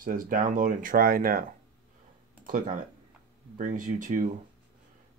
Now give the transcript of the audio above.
It says download and try now. Click on it. Brings you to